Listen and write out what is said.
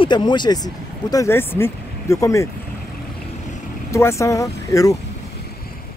Tout est moins cher ici. Pourtant, j'ai un SMIC de combien? 300 euros.